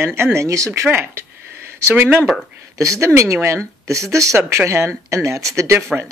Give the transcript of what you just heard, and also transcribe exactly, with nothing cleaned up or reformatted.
And then you subtract. So remember, this is the minuend, this is the subtrahend, and that's the difference.